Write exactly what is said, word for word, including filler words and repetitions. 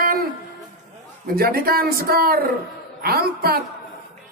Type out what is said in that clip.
Menjadikan skor empat.